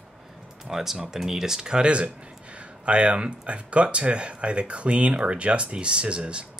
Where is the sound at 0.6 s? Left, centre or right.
Centre; by 6.5 s right.